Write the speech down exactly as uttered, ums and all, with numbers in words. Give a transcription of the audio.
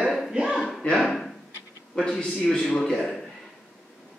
It? Yeah. Yeah? What do you see as you look at it?